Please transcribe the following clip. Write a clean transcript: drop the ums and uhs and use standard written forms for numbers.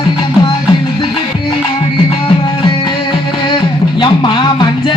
அம்மா இழுத்துக்கிட்டு ஆடி வராளே. எம்மா மஞ்ச.